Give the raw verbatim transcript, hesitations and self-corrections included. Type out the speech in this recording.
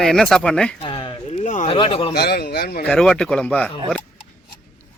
என்ன சாப்பாடுண்ணே? கருவாட்டு குழம்பு. கருவாட்டு குழம்பா?